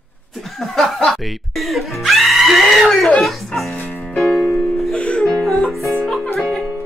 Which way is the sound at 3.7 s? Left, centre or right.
Left.